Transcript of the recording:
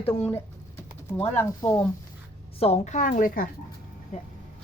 ตรงเนี่ย หัวลังโฟม สองข้างเลยค่ะ เนี่ย